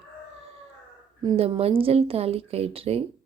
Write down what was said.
இந்த மஞ்சள் தாலி கயிற்றை.